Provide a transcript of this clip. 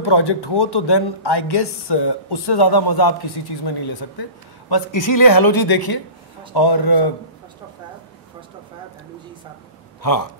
Project हो तो then I guess उससे ज़्यादा मज़ा आप किसी चीज़ में नहीं ले सकते। बस इसीलिए हेलो जी देखिए। और हाँ।